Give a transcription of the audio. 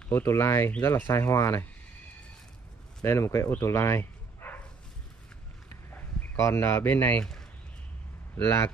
Ô tô lai rất là sai hoa này. Đây là một cây ô tô lai. Còn bên này là.